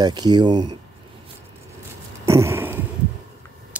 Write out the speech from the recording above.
Aqui um.